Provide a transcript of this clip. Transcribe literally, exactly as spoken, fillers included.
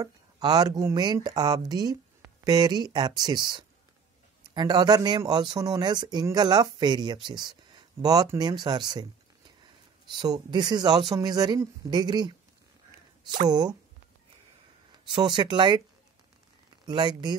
Argument of the periapsis, and other name also known as angle of periapsis. Both names are same. So this is also measured in degree. So, so satellite like this.